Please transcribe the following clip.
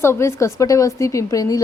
26 Kaspate वस्ती, पिंपळे.